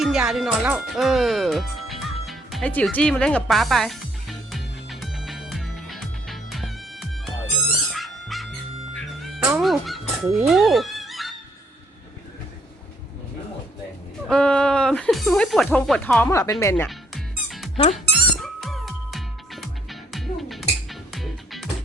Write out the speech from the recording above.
กินยาดินอนแล้ว เออ ให้จิ๋วจี้มาเล่นกับป๊าไป เอ้าโห เออ ไม่ปวดท้องปวดท้องมั้งเหรอเป็นเมนเนี่ย ฮะ